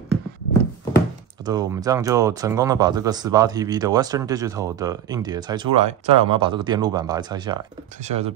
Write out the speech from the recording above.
好的，我们这样就成功的把这个18 TB 的 Western Digital 的硬碟拆出来。再来，我们要把这个电路板把它拆下来，拆下来这。